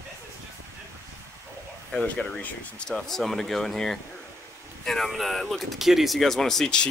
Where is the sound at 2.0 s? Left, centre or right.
Centre.